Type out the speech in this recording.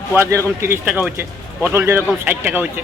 Quash যেরকম 30 টাকা হচ্ছে, পটল যেরকম 60 টাকা হচ্ছে।